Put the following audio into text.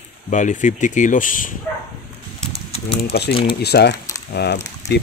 Bali 50 kilos. Yung kasing isa,